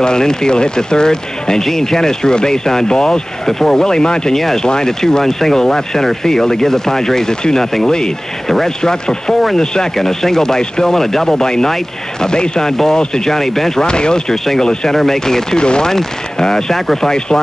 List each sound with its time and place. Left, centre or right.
0.0 s speech: centre
4.4 s speech: centre
13.8 s speech: left
14.3 s speech: centre